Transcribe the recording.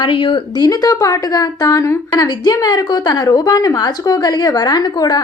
మరియు దీనితో పాటుగా తాను తన విద్య మేరకు తన రూపాన్ని మార్చుకోగలిగే వరాన్ని కూడా.